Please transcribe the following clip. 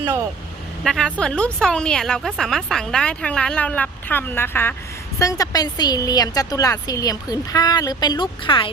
นกนะคะ ส่วนรูปทรงเนี่ยเราก็สามารถสั่งได้ทางร้านเรารับทำนะคะ ซึ่งจะเป็นสี่เหลี่ยมจัตุรัสสี่เหลี่ยมผืนผ้า หรือเป็นรูปไข่